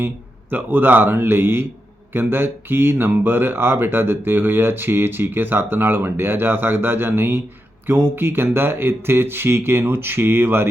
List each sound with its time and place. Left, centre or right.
0.5 s speech: right